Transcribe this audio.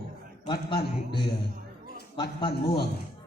วัดบ้านบุกเดือ วัดบ้านม่วง